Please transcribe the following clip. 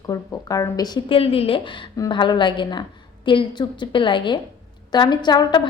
করব, কারণ বেশি তেল দিলে ভালো লাগে না, তেল চুপচুপে লাগে। তো আমি চাউলটা